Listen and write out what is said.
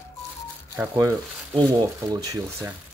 Такой улов получился.